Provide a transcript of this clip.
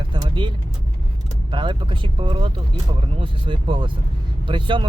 Автомобіль, правий показчик повороту і повернулися в свою полосу. При цьому